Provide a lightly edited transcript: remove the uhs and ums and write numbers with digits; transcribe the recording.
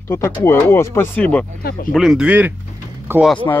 То такое. О, спасибо. Блин, дверь классная.